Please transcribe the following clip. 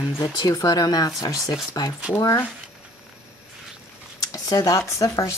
The two photo mats are 6 by 4. So that's the first